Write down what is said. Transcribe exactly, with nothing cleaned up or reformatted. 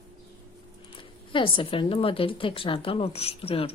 Her seferinde modeli tekrardan oluşturuyoruz.